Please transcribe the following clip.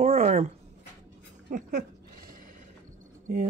Forearm. Yeah.